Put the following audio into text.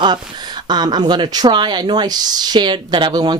Up. I'm going to try. I know I shared that I was going